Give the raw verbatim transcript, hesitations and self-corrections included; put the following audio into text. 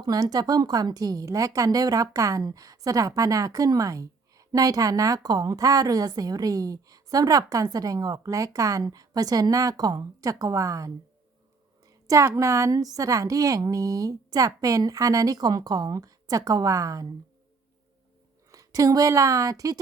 นั้นจะเพิ่มความถี่และการได้รับการสถาปนาขึ้นใหม่ ในฐานะของท่าเรือเสรีสำหรับการแสดงออกและการเผชิญหน้าของจักรวาล จากนั้นสถานที่แห่งนี้จะเป็นอาณานิคมของจักรวาล ถึงเวลาที่